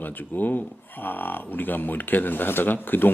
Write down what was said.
가지고 아, 우리가 뭐 이렇게 해야 된다 하다가 그동안.